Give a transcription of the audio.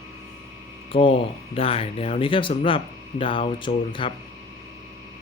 ก็ได้แนวนี้ครับสำหรับดาวโจนส์ครับ